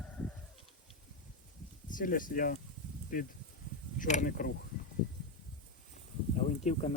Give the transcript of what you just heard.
Цілюсь я під чорний круг. Гвинтівка.